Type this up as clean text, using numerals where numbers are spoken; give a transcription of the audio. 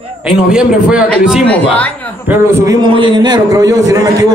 En noviembre fue a que lo hicimos, va. Pero lo subimos hoy en enero, creo yo, si no me equivoco.